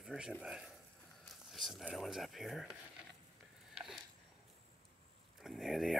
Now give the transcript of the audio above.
Version, but there's some better ones up here. And there they